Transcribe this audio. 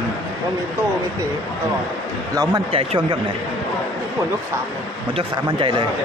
ก็มีโต้มีเตะตลอดครับ เรามั่นใจช่วงยกไหน หมดยกสามเลย หมดยกสามมั่นใจเลย